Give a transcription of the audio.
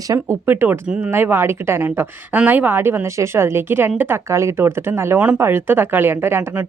ശേഷം ഉപ്പിട്ട് കൊടുത്തിട്ട് നന്നായി വാടി കിട്ടാനാണ് കേട്ടോ. നന്നായി വാടി വന്ന ശേഷം അതിലേക്ക് 2 തക്കാളി ഇട്ട് കൊടുത്തിട്ട് നല്ലോണം പഴുത്ത തക്കാളിയാണ് കേട്ടോ, രണ്ടെണ്ണം.